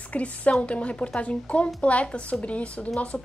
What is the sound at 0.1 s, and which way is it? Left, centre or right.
A woman's voice, left.